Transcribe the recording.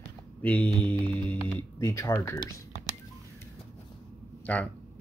The Chargers.